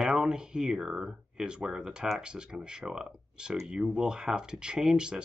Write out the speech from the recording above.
Down here is where the tax is going to show up. So you will have to change this.